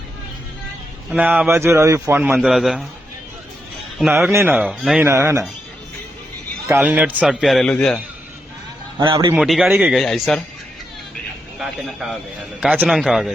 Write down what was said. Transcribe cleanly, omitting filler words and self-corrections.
અને આ બાજુ રવિ ફોન મંત્ર છે. નયો કે નહીં નયો? નહીં નયો હે ને? કાલની શર્ટ પહેરેલું છે. અને આપણી મોટી ગાડી કઈ ગઈ? આઈસર કાચ નંખાવા ગઈ.